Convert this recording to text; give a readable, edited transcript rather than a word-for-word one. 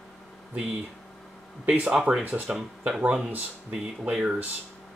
The base operating system that runs the layers